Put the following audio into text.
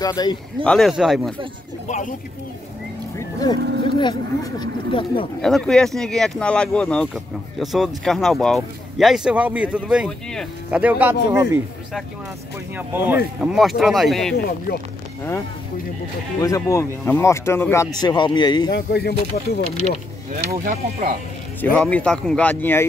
Aí. Valeu, seu Raimundo. Eu não conheço ninguém aqui na Lagoa não, campeão. Eu sou de Carnaubal. E aí, seu Valmir, tudo bem? Cadê o gado, seu Valmir? Isso aqui umas coisinhas boas. Vamos mostrando aí. Hã? Coisa boa mesmo. Vamos mostrando o gado do seu Valmir aí. Tem uma coisinha boa pra tu, Valmir, ó. Eu vou já comprar. Seu Valmir tá com um gadinho aí.